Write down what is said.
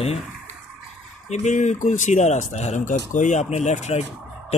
ये बिल्कुल सीधा रास्ता है हरम का, कोई आपने लेफ़्ट राइट।